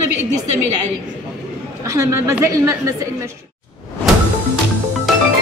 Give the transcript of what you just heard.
بإذن السميع العليم. إحنا مازال مسائل ماشي.